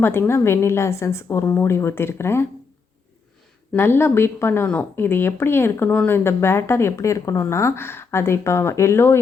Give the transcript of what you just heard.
பார்த்திங்கன்னா vanilla essence ஒரு மூடி ஊற்றிருக்கிறேன். நல்லா பீட் பண்ணணும். இது எப்படி இருக்கணும்னு, இந்த பேட்டர் எப்படி இருக்கணும்னா, அது இப்போ எல்லோ.